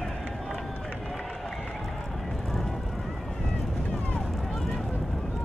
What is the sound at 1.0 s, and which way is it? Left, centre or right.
Run, centre.